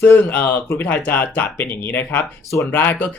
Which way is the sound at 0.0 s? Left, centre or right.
Left.